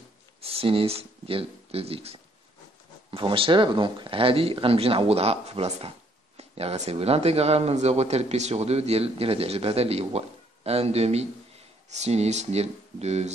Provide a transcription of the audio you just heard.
sinus ديال 2 x. مفهوم الشباب؟ Donc هادي غنمشي نعوضها في بلاصتها، يعني غتساوي l'intégrale من 0 حتى pi sur 2 ديال هاد العجب هذا اللي هو un demi sinus ديال 2.